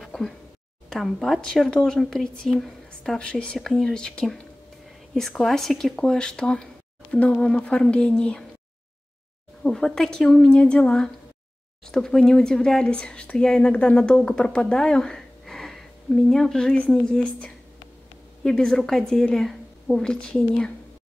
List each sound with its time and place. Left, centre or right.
0.0 s a sound: centre
1.0 s speech: centre
1.4 s speech: centre
9.6 s speech: centre
10.4 s speech: centre
18.4 s a woman's voice: centre